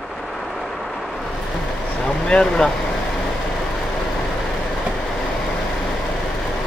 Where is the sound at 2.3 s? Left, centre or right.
Centre.